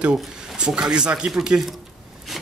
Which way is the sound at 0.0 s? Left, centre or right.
Centre.